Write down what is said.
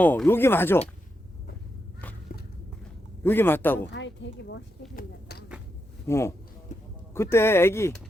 여기 맞아. 여기 맞다고. 바위 되게 멋있게 생겼다. 그때 애기.